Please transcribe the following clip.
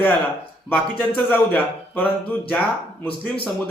आला. बाकीच्यांचं जाऊ द्या, परंतु ज्या मुस्लिम समुदाय.